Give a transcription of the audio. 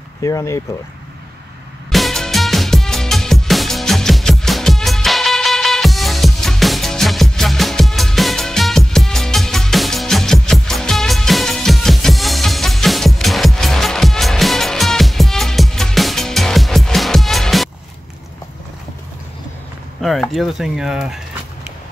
Here on the A-pillar. All right, the other thing